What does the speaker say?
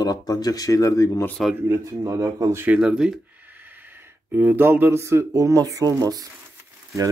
Atlanacak şeyler değil. Bunlar sadece üretimle alakalı şeyler değil. Dal darısı olmazsa olmaz. Yani.